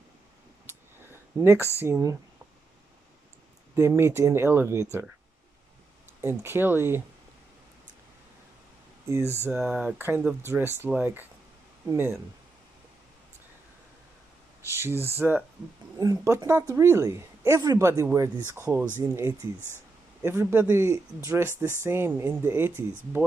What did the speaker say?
Next scene, they meet in elevator. And Kelly is kind of dressed like men. She's, but not really. Everybody wear these clothes in 80s. Everybody dressed the same in the 80s.